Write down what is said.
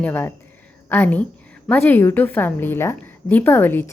धन्यवाद आणि माझ्या यूट्यूब फॅमिलीला दीपावलीच्या.